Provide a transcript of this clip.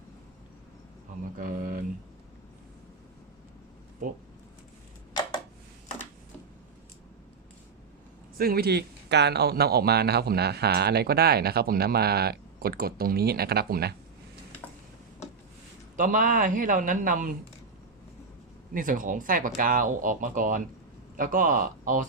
เอามาเกิน ปุ๊บ ซึ่งวิธีการเอานำออกมานะครับผมนะหาอะไรก็ได้นะครับผมนะมากดตรงนี้นะครับผมนะ ต่อมาให้เรานั้นนำ ในส่วนของไส้ปากกาเอาออกมาก่อน แล้วก็เอา